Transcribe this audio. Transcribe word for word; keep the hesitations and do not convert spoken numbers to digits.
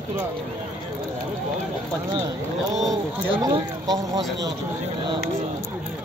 Tohirxo'jani.